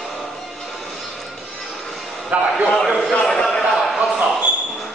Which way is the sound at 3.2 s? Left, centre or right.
Centre.